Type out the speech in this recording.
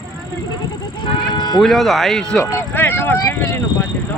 ફૂલો તો આવીશ જો. તમારા ફેમિલીનું પાછળ.